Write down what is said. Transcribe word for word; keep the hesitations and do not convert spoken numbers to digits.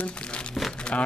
All